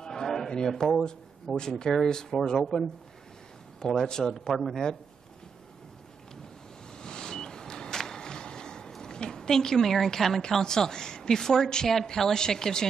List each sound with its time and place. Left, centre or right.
0.0 s a sound: centre
1.6 s a woman's voice: centre
3.8 s a woman's voice: centre
6.9 s vehicle: centre
8.9 s a woman's voice: centre